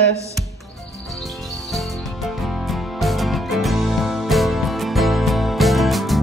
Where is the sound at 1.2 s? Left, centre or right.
Centre.